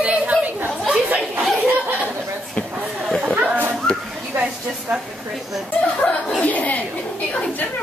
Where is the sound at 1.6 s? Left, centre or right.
Right.